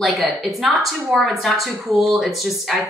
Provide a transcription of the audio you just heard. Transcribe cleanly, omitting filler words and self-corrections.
It's not too warm, it's not too cool. It's just, I